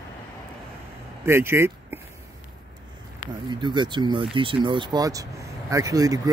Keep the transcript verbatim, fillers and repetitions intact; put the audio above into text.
Bad shape. Uh, you do get some uh, decent nose parts. Actually, the grill.